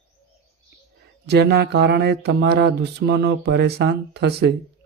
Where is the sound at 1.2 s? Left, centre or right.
Right.